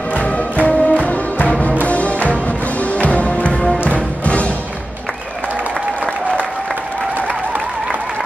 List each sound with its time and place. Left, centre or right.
0.1 s music: left
7.2 s applause: right